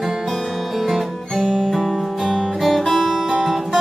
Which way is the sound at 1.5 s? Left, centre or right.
Centre.